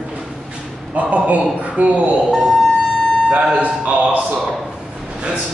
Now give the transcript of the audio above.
Oh, cool. That is awesome. That's